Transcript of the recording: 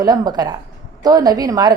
अवलंब करा. तो नवीन मार्ग.